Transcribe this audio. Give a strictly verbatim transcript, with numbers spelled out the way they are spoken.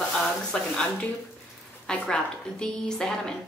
Uggs, like an UGG dupe. I grabbed these. They had them in